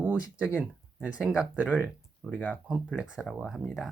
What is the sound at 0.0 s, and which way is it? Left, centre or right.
Speech, centre.